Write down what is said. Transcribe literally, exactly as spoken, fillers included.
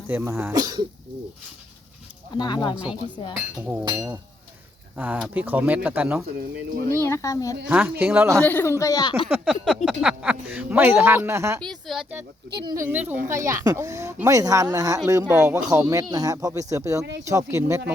เตรียมอาหาร อันน่าอร่อยไหมพี่เสือ โอ้โห อ่า พี่ขอเม็ดละกันเนาะ อยู่นี่นะคะเม็ด ฮะ ทิ้งแล้วเหรอ อยู่ในถุงขยะ ไม่ทันนะฮะ พี่เสือจะกินถึงในถุงขยะโอ้พี่ ไม่ทันนะฮะ ลืมบอกว่าขอเม็ดนะฮะ เพราะพี่เสือเป็นชอบกินเม็ด